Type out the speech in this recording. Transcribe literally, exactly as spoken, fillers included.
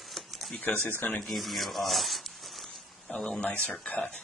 because it's gonna give you a, a little nicer cut.